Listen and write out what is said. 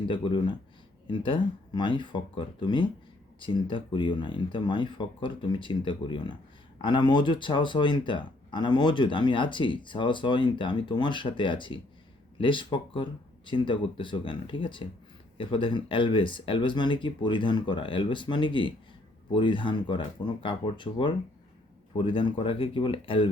চিন্তা করিও না। ইনতা মাই ফক্কর, তুমি চিন্তা করিও না। ইনতা মাই ফক্কর, তুমি চিন্তা করিও না। আনা মৌজুদ সাওয়া সাওয়া ইনতা, আনা মৌজুদ আমি আছি, সাওয়া সাওয়া ইনতা আমি তোমার সাথে আছি। লেশ ফক্কর, চিন্তা করতেছো কেন? ঠিক আছে। এরপর দেখেন অ্যালবেস। অ্যালবেস মানে কি? পরিধান করা। অ্যালবেস মানে কি? পরিধান করা। কোনো কাপড় চোপড় পরিধান করাকে কি বলে?